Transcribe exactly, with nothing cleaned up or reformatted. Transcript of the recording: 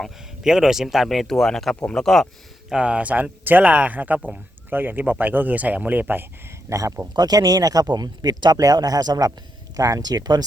เพลี้ยกระโดดสีน้ำตาลไปในตัวนะครับผมแล้วก็ สารเชื้อรานะครับผมก็อย่างที่บอกไปก็คือใส่อะโมเล่ไปนะครับผมก็แค่นี้นะครับผมปิดจ็อบแล้วนะฮะสำหรับการฉีดพ่น